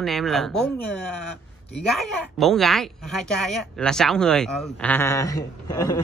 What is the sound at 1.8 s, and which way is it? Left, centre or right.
Speech, centre.